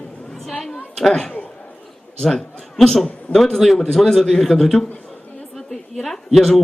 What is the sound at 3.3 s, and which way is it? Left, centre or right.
A man's voice, centre.